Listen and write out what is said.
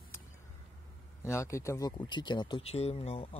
Nějaký ten vlog určitě natočím, no.